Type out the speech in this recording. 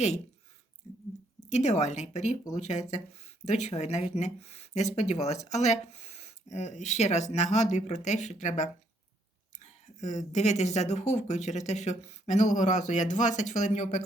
Ідеальний пиріг, виходить, до чаю, навіть не сподівалася. Але ще раз нагадую про те, що треба дивитись за духовкою, через те, що минулого разу я 20 хвилин його пекла.